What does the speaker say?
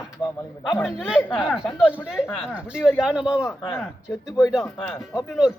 அப்படின்னு சொல்லி சந்தோஷப்பட்டு விடி வரைக்கும் ஆன பாவம் செத்து போயிட்டான் அப்படின்னு ஒரு.